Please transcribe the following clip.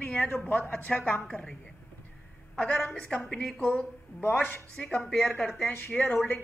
है जो बहुत अच्छा काम कर रही है। अगर हम इस कंपनी को बॉश से कंपेयर करते हैं शेयर होल्डिंग।